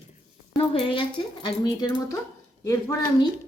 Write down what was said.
হয়ে গেছে 1 মিনিটের মতো। এরপর আমি